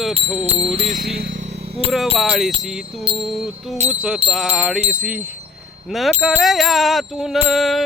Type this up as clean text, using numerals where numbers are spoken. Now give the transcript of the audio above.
फोडीसी, कुरवाळीसी तू तूच चाळीसी, न कळे यातून.